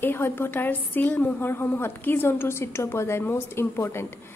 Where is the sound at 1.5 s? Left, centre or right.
Left.